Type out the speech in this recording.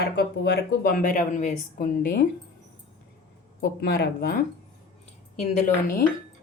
అరకప్పు వరకు బొంబాయి రవ్వను వేసుకోండి, ఉప్మా రవ్వ. ఇందులోని